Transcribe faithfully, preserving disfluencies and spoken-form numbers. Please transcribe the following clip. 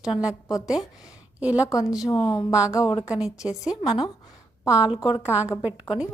ఇష్టం లేకపోతే ఇలా కొంచెం బాగా ఉడకనిచ్చేసి మనం పాలు కూడా కాగపెట్టుకొని.